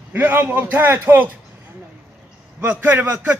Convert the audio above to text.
I'm tired of talking. But cut.